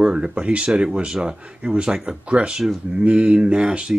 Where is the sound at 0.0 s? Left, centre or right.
Centre.